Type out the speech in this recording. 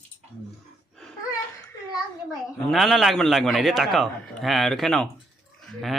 না না, লাগবে না, লাগবে না, এদিকে তাকাও। হ্যাঁ, রেখে নাও। হ্যাঁ।